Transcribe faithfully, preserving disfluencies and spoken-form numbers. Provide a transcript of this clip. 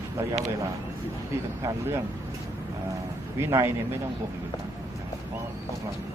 ระยะเวลาที่สำคัญเรื่อง อาวินัยเนี่ยไม่ต้องห่วงอยู่แล้วนะครับเพราะพวกเรา